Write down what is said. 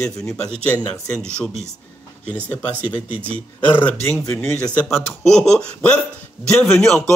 Bienvenue parce que tu es un ancien du showbiz. Je ne sais pas si je vais te dire bienvenue, je ne sais pas trop. Bref, bienvenue encore.